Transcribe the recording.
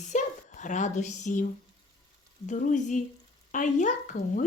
Градусів. Друзі, а як ви?